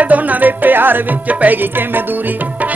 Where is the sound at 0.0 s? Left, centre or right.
Right.